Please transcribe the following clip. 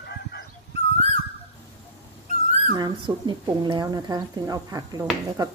น้ำซุปนี่ปรุงแล้วนะคะ ถึงเอาผักลงแล้วก็